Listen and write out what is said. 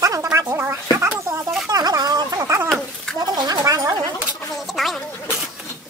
Tết này cho 3 triệu rồi. Tết nó chưa cái mấy rồi, không được Tết rồi. Chưa tính tiền 13 14 nữa. Chết đói rồi.